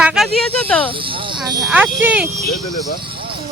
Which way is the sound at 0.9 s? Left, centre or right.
Centre.